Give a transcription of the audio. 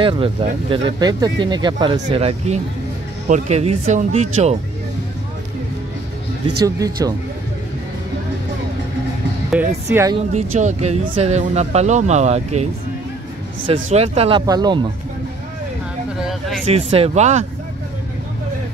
¿Verdad? De repente tiene que aparecer aquí, porque dice un dicho. Dice un dicho. Sí, hay un dicho que dice de una paloma, ¿va? Que se suelta la paloma. Si se va.